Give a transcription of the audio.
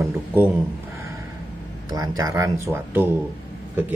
Mendukung kelancaran suatu kegiatan.